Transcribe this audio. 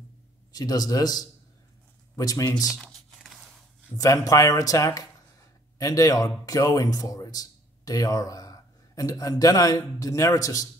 She does this, which means vampire attack, and they are going for it. They are, and then the narrative.